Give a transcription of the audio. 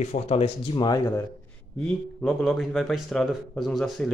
Fortalece demais, galera. E logo logo a gente vai para a estrada fazer uns acelerados.